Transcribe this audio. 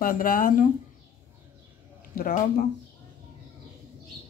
Quadrado, dobra.